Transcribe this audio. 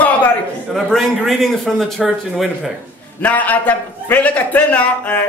Awabariki. And I bring greetings from the church in Winnipeg. Na atapeleka tena.